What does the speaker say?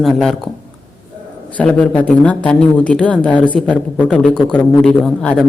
நல்லாயிருக்கும். சில பேர் பார்த்திங்கன்னா தண்ணி ஊற்றிட்டு அந்த அரிசி பருப்பு போட்டு அப்படியே குக்கரை மூடிடுவாங்க. அதை